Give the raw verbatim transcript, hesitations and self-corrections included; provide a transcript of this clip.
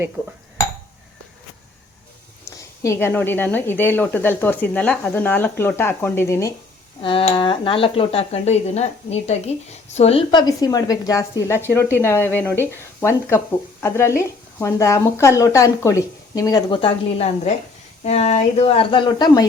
ಬೇಕು. ಈಗ ನೋಡಿ, ನಾನು ಇದೇ ಲೋಟದಲ್ಲಿ ತೋರಿಸಿದ್ನಲ್ಲ, ಅದು ನಾಲ್ಕು ಲೋಟ ಹಾಕ್ಕೊಂಡಿದ್ದೀನಿ. ನಾಲ್ಕು ಲೋಟ ಹಾಕ್ಕೊಂಡು ಇದನ್ನು ನೀಟಾಗಿ ಸ್ವಲ್ಪ ಬಿಸಿ ಮಾಡಬೇಕು, ಜಾಸ್ತಿ ಇಲ್ಲ. ಚಿರೋಟಿ ರವೆ ನೋಡಿ, ಒಂದು ಕಪ್ಪು, ಅದರಲ್ಲಿ ಒಂದು ಮುಕ್ಕಾಲು ಲೋಟ ಅಂದ್ಕೊಳ್ಳಿ, ನಿಮಗೆ ಅದು ಗೊತ್ತಾಗಲಿಲ್ಲ ಅಂದರೆ. ಇದು ಅರ್ಧ ಲೋಟ ಮೈ.